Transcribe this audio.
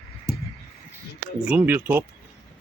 Uzun bir top.